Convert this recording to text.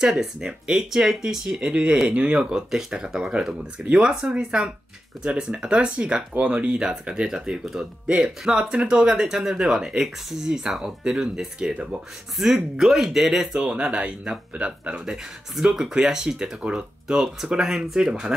ちらですね、HITCLA ニューヨーク追ってきた方わかると思うんですけど、YOASOBI さん、こちらですね、新しい学校のリーダーズが出たということで、まあ、私の動画で、チャンネルではね、XG さん追ってるんですけれども、すっごい出れそうなラインナップだったので、すごく悔しいってところと、そこら辺についても話